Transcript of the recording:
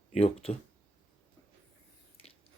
Yoktu.